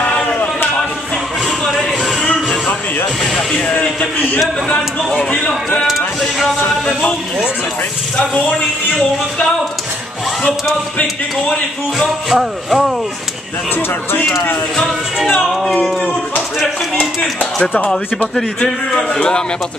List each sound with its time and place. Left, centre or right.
2.2 s music: left
3.8 s a sound: left
5.9 s a sound: centre
11.0 s speech: left
12.3 s speech: centre
15.4 s speech: centre
16.0 s a sound: left
17.0 s speech: left
18.3 s a man's voice: centre